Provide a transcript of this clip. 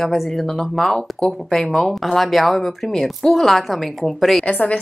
A vaselina normal, corpo, pé e mão, mas labial é o meu primeiro. Por lá também comprei essa versão.